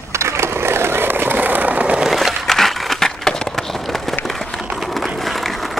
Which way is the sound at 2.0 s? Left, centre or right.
Centre.